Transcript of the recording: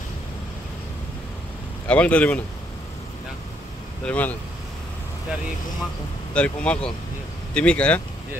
Abang dari mana? Ya. Dari mana? Dari Pomako. Dari Pomako? Iya. Timika ya? Iya.